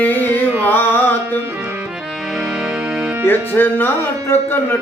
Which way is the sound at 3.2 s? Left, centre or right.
Left.